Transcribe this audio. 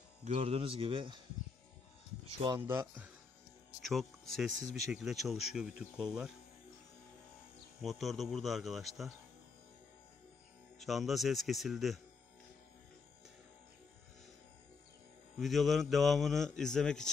Gördüğünüz gibi şu anda çok sessiz bir şekilde çalışıyor bütün kollar. Motor da burada arkadaşlar. Şu anda ses kesildi. Videoların devamını izlemek için.